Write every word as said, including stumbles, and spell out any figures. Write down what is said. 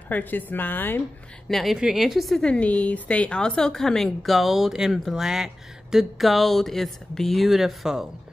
Purchased mine. Now, if you're interested in these, they also come in gold and black. The gold is beautiful.